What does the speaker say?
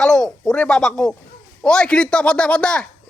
Kalo, ore baba ko. Oi, Kiritto, podde, podde.